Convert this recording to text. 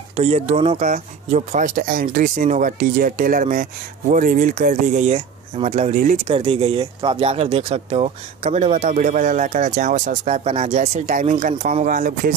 तो ये दोनों का जो first entry scene होगा टीजर ट्रेलर में वो रिवील कर दी गई है, मतलब रिलीज कर दी गई है, तो आप जाकर देख सकते हो। कमेंट में बताओ, वीडियो पर लाइक करना, चैनल को सब्सक्राइब करना। जैसे टाइमिंग कंफर्म होगा हम लोग फिर।